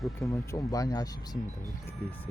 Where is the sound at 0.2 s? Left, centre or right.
Centre.